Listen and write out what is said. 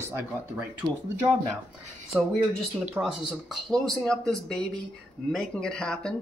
I've got the right tool for the job now. So we are just in the process of closing up this baby, making it happen.